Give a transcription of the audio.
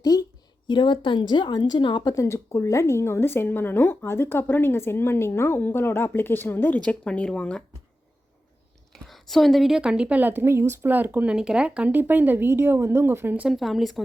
2025 5:45க்குள்ளே நீங்கள் வந்து சென்ட் பண்ணணும். அதுக்கப்புறம் நீங்கள் சென்ட் பண்ணிங்கன்னா உங்களோட அப்ளிகேஷன் வந்து ரிஜெக்ட் பண்ணிடுவாங்க. ஸோ இந்த வீடியோ கண்டிப்பாக எல்லாத்துக்குமே யூஸ்ஃபுல்லாக இருக்கும்னு நினைக்கிறேன். கண்டிப்பாக இந்த வீடியோ வந்து உங்கள் ஃப்ரெண்ட்ஸ் அண்ட் ஃபேமிலிஸ்க்கு.